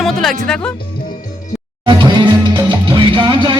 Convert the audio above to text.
মতো লাগছে দেখো। ওই গাঁজাই।